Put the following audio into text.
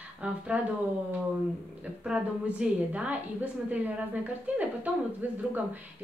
В Прадо музее, да, и вы смотрели разные картины, потом вот вы с другом.